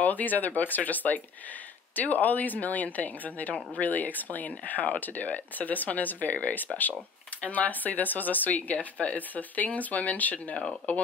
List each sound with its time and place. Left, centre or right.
0.0 s speech: left